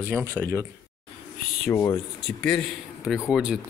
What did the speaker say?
Разъем сойдет. Все, теперь приходит.